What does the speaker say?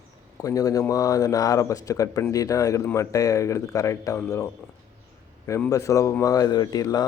கொஞ்சம் கொஞ்சமாக அந்த நாரை ஃபஸ்ட்டு கட் பண்ணிட்டா அதுக்கடுத்து மட்டையை அதுக்கடுத்து கரெக்டாக வந்துடும். ரொம்ப சுலபமாக இதை வெட்டிடலாம்.